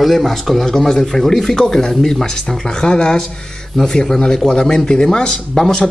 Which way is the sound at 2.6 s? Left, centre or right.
Left.